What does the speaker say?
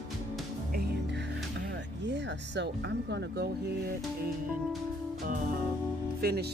And yeah, so I'm gonna go ahead and finish.